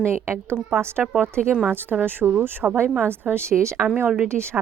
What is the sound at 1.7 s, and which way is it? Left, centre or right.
A woman's voice, right.